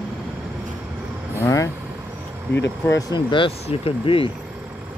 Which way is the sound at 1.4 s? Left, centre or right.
Left.